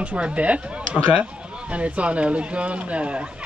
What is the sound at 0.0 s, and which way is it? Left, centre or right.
Speech, right.